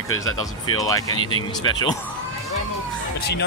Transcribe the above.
Because that doesn't feel like anything special. But she knows.